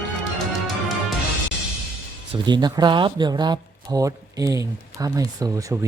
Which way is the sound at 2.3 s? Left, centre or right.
Centre.